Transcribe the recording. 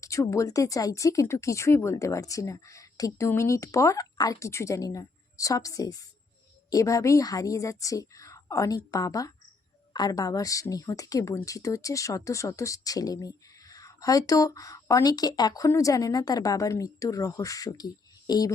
কিছু বলতে চাইছি কিন্তু কিছুই বলতে পারছি না। ঠিক 2 মিনিট পর আর কিছু জানি না, সব শেষ। এভাবেই হারিয়ে যাচ্ছে অনেক বাবা, আর বাবার স্নেহ থেকে বঞ্চিত হচ্ছে শত শত ছেলে মেয়ে। হয়তো অনেকে এখনও জানে না তার বাবার মৃত্যুর রহস্য কী। এই।